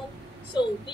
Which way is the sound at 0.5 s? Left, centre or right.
Centre.